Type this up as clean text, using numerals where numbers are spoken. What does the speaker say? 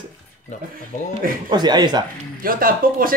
No, tampoco. Pues sí, ahí está. Yo tampoco sé.